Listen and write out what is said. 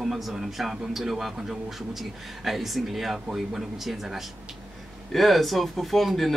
Kuzona mhlawumbe umculo wakho, njengoba usho ukuthi isingle yakho ibona ukuthi yenza kahle. Yeah, so I've performed in